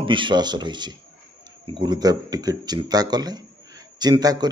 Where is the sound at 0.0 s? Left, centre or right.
Right.